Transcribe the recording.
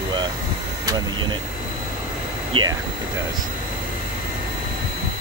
Run the unit. Yeah, it does.